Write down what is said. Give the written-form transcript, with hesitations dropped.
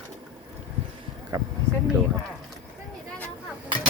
ครับ เส้นหมี่ ดูครับ ค่ะ เส้นหมี่ได้แล้วค่ะคุณ